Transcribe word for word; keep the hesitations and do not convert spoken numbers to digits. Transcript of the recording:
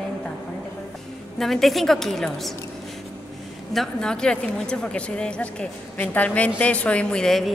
cuarenta, cuarenta, cuarenta, noventa y cinco kilos. No, no quiero decir mucho porque soy de esas que mentalmente soy muy débil.